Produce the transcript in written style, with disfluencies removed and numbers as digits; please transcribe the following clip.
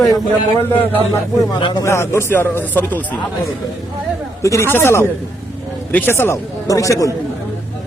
না, ধরছি আর ছবি তুলছি। তুই কি রিক্সা চালাও? রিক্সা চালাও? তো রিক্সা কই?